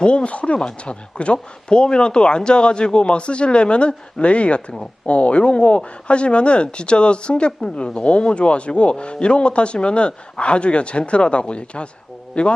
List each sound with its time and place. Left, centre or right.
0.0 s speech: left